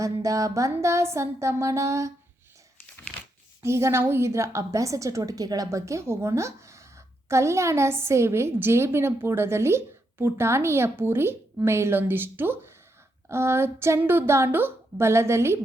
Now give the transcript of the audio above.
ಬಂದ ಬಂದ ಸಂತಮಣ. ಈಗ ನಾವು ಇದರ ಅಭ್ಯಾಸ ಚಟುವಟಿಕೆಗಳ ಬಗ್ಗೆ ಹೋಗೋಣ. ಕಲ್ಯಾಣ ಸೇವೆ ಜೇಬಿನ ಬುಡದಲ್ಲಿ ಪುಟಾಣಿಯ ಪೂರಿ ಮೇಲೊಂದಿಷ್ಟು, ಚೆಂಡು ದಾಂಡು ಬಲದಲ್ಲಿ.